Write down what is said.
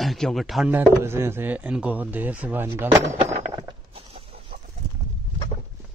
क्योंकि ठंड है तो इसे इनको देर से बाहर निकालते हैं।